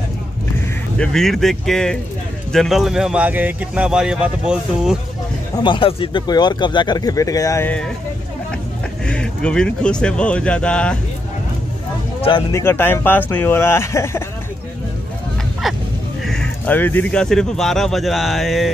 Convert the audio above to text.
ये भीड़ देख के जनरल में हम आ गए। कितना बार ये बात बोल तू, हमारा सीट पे कोई और कब्जा करके बैठ गया है। गोविंद खुश है बहुत ज्यादा। चांदनी का टाइम पास नहीं हो रहा है। अभी दिन का सिर्फ 12 बज रहा है।